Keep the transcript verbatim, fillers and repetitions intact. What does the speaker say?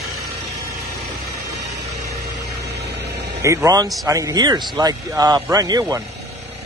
It runs and it hears like a brand new one.